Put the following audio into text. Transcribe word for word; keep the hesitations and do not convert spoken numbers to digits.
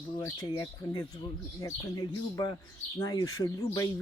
Було це, як вони, зв- як вони Люба, знаю, що Люба і.